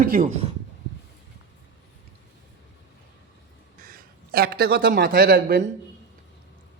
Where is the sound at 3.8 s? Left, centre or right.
Right.